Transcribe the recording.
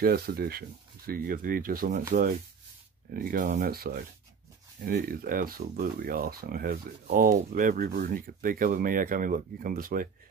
VHS edition. See, you got the VHS on that side, and you got on that side. And it is absolutely awesome. It has every version you could think of of Maniac. I mean, look, you come this way.